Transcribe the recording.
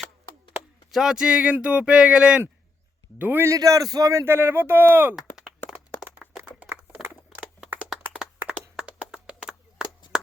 চাচি কিন্তু পেয়ে গেলেন 2 লিটার সয়াবিন তেলের বোতল।